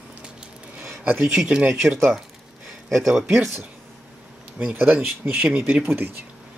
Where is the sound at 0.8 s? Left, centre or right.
Right.